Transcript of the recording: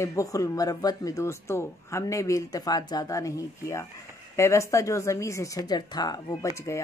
बुख्ल मरव्वत में दोस्तों हमने भी इल्तिफात ज़्यादा नहीं किया। पैवस्ता जो ज़मीं से शजर था वो बच गया।